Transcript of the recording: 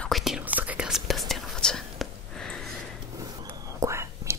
Quindi non so che caspita stiano facendo. Comunque mi